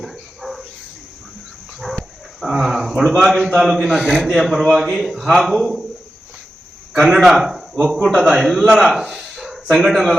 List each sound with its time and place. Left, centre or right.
0.0 s dog: centre
2.4 s a sound: centre
3.2 s a man's voice: centre
3.8 s a man's voice: centre
4.2 s a man's voice: centre
7.0 s a man's voice: centre